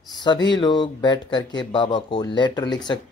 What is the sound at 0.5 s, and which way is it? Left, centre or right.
Speech, centre.